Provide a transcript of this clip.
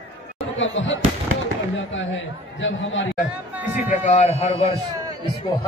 का महत्व और बढ़ जाता है जब हमारी इसी प्रकार हर वर्ष इसको।